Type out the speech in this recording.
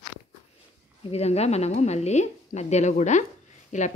ఈ విధంగా మనము మళ్ళీ మధ్యలో కూడా ఇలా.